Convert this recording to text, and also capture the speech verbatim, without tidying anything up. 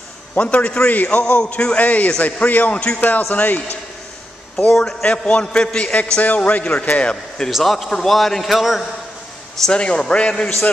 one thirty-three oh oh two A is a pre-owned two thousand eight Ford F one fifty X L regular cab. It is Oxford white in color, sitting on a brand new set.